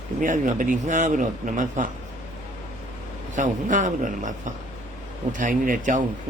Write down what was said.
သူများပြည်မှာ ပုတီးငှားပြီးတော့ နမတ်ဖတ်၊ အဆောင်ငှားပြီးတော့ နမတ်ဖတ်၊ ဟိုထိုင်နေတဲ့ကျောင်း